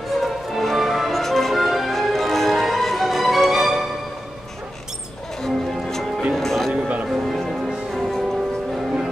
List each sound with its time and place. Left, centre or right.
0.2 s music: centre
5.4 s music: centre
6.7 s music: right
7.1 s music: centre